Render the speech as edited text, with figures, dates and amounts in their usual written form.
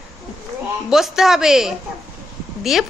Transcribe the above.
বসতে হবে দিয়ে।